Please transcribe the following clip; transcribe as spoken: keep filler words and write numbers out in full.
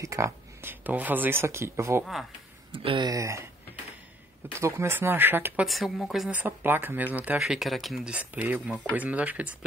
Ficar. Então eu vou fazer isso aqui. Eu vou... Ah, é... Eu tô começando a achar que pode ser alguma coisa nessa placa mesmo. Eu até achei que era aqui no display alguma coisa, mas acho que é display.